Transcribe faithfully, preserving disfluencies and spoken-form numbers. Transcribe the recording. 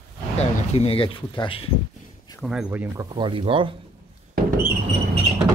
Kell neki még egy futás, és akkor meg vagyunk a kvalival.